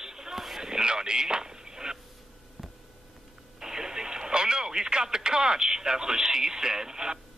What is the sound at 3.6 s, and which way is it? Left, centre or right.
Radio, centre.